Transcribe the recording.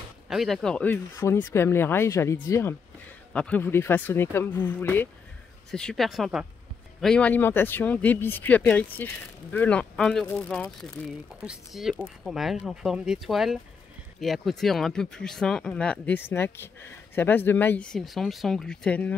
Ah oui, d'accord, eux, ils vous fournissent quand même les rails, j'allais dire. Après, vous les façonnez comme vous voulez. C'est super sympa. Rayon alimentation, des biscuits apéritifs Belin, 1,20 €. C'est des croustilles au fromage en forme d'étoile. Et à côté, en un peu plus sain, on a des snacks. C'est à base de maïs, il me semble, sans gluten.